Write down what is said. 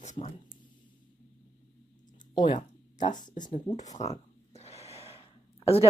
Weihnachtsmann? Oh ja, das ist eine gute Frage. Also der